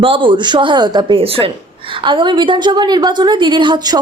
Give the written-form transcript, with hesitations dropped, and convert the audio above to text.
বাবুর সহায়তা পেয়েছেন। আগামী বিধানসভা নির্বাচনে দিদির হাত।